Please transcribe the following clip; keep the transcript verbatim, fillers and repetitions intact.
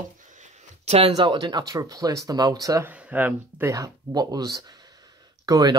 Turns out I didn't have to replace the motor. Um, they what was going